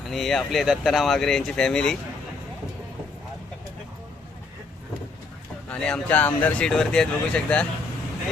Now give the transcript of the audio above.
आणि हे आपले दत्ताराम आगरे यांची फॅमिली आणि आमच्या आमदार सीटवरती आहेत, बघू शकता.